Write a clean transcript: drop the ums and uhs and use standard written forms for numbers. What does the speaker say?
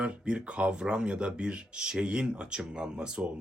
Bir kavram ya da bir şeyin açımlanması olmalı.